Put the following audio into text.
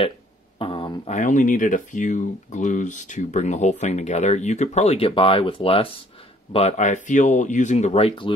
I only needed a few glues to bring the whole thing together. You could probably get by with less, but I feel using the right glue.